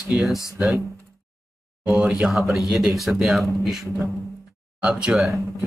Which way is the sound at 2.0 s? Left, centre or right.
Centre.